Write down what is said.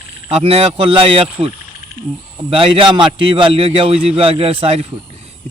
আপনি করলা 1 ফুট, বাইরা মাটি বালিও গিয়া ওই যাবে 4 ফুট।